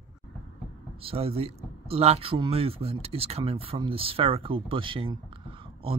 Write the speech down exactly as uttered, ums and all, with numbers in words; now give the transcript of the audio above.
So the lateral movement is coming from the spherical bushing on